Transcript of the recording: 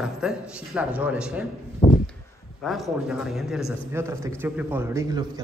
Tarafda shiftlari joylashgan va hovliga qaragan derazasi. Bu yoq tarafdagi тёплый pol регулировка.